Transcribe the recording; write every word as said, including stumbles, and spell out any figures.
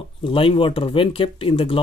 Lime water, when kept in the glass.